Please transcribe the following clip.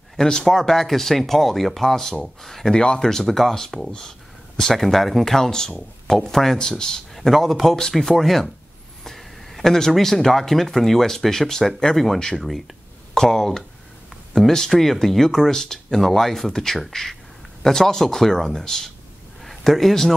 And as far back as St. Paul the Apostle and the authors of the Gospels, the Second Vatican Council, Pope Francis, and all the popes before him. And there's a recent document from the U.S. bishops that everyone should read called The Mystery of the Eucharist in the Life of the Church. That's also clear on this. There is no